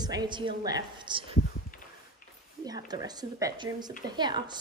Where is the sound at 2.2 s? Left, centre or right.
Left.